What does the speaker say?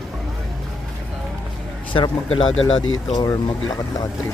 Sarap maggala-gala dito or maglakad-lakad trip.